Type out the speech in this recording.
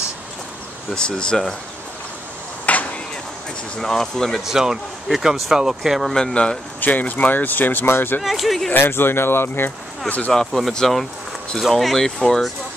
This is an off-limit zone. Here comes fellow cameraman James Myers. James Myers. Angela, you're not allowed in here. This is off-limit zone. This is only for.